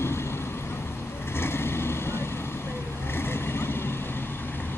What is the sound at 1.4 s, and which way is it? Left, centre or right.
Vehicle, left.